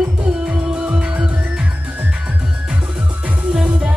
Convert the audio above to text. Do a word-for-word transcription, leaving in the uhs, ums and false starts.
Nanda.